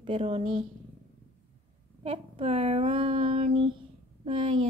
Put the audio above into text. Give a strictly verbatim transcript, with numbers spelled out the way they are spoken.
Pepperoni. Pepperoni. Maya.